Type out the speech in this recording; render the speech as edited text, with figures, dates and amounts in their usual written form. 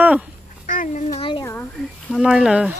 Nó nói là.